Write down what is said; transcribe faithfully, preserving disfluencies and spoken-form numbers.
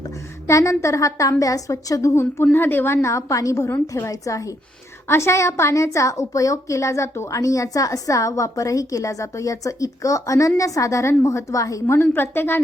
त्यानंतर हा तांब्या स्वच्छ धुवून पुन्हा देवांना पाणी भरून ठेवायचं आहे. अशा या पाण्याचा उपयोग केला जातो आणि याचा असा वापरही केला जातो. याचं इतकं अनन्यसाधारण महत्त्व आहे, म्हणून प्रत्येकाने.